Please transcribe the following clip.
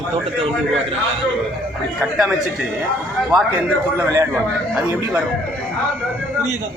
தோட்டத்தை வந்து உருவாக்குறாங்க. அப்படி கட்டமைச்சிட்டு வாக்கு எந்திரத்துக்குள்ள விளையாடுவாங்க. அது எப்படி வரும்?